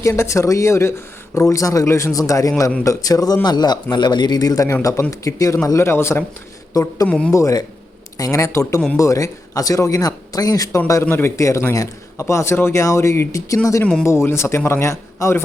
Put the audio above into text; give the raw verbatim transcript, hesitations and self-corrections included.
ക്കേണ്ട ചെറിയ ഒരു rules and റെഗുലേഷൻസും കാര്യങ്ങളുണ്ട്. ചെറുതെന്നല്ല, നല്ല വലിയ രീതിയിൽ തന്നെ ഉണ്ട്. അപ്പം കിട്ടിയൊരു നല്ലൊരു അവസരം തൊട്ട് മുമ്പ് വരെ, എങ്ങനെ തൊട്ട് മുമ്പ് വരെ അസിറോഗിനെ അത്രയും ഇഷ്ടമുണ്ടായിരുന്ന ഒരു വ്യക്തിയായിരുന്നു ഞാൻ. അപ്പോൾ അസിറോഗി ആ ഒരു ഇടിക്കുന്നതിന് മുമ്പ് പോലും സത്യം പറഞ്ഞാൽ ആ ഒരു.